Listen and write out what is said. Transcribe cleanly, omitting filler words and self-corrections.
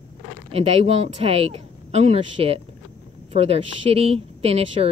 And they won't take ownership for their shitty finishers.